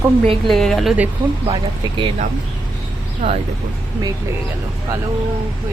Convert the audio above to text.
মেঘ লেগে গেল দেখুন, বাজার থেকে এলাম, দেখুন মেঘ লেগে গেল, কালো হয়ে।